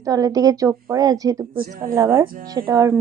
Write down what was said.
স্টলের দিকে চোখ পড়ে, আর যেহেতু ফুচকার লাভার সেটাও আর।